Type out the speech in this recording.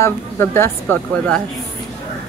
Have the best book with us.